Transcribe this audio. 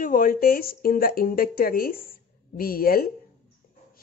Voltage in the inductor is VL.